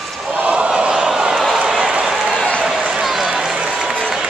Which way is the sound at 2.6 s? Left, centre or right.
Centre.